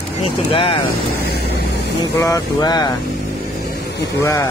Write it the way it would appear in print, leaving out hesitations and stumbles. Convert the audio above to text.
Ini tunggal. Ini kolor 2. Ini 2.